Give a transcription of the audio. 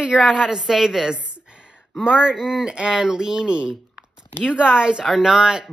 Figure out how to say this. Martin and Leenie, you guys are not